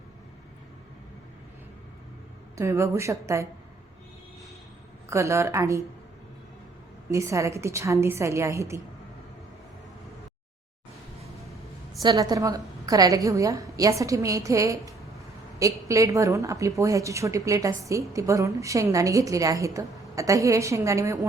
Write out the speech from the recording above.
तुम्ही बघू शकताय कलर आणि दिसायला किती छान दिसायली आहे ती. चला तर मग करायला घेऊया. यासाठी मी इथे एक प्लेट भरून, आपली पोह्याची छोटी प्लेट असती ती भरून शेंगदाणे घेतलेले आहेत. आता हे शेंगदाणे मी